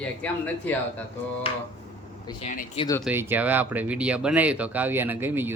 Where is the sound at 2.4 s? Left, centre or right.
Left.